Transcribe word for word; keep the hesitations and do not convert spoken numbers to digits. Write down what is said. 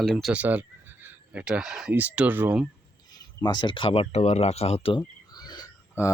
আলিম চাচার একটা store room, মাছের খাবার টাবার রাখা হতো।